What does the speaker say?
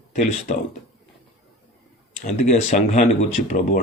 తెలుస్తూ ఉంది. అందుకే సంఘాన్ని గురించి ప్రభు.